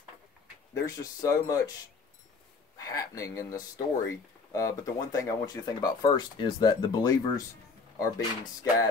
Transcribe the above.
There's just so much happening in this story. But the one thing I want you to think about first is that the believers are being scattered.